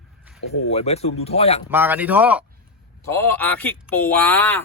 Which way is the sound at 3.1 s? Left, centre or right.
Centre.